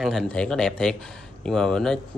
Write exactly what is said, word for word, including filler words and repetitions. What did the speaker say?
Ăn hình thiệt, nó đẹp thiệt, nhưng mà nó.